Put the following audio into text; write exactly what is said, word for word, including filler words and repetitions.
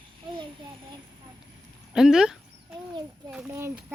എന്ത്?